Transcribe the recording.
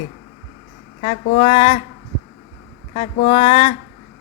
คักบ่ คักบ่